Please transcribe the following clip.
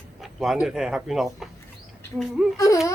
หวานแท้ๆครับพี่น้อง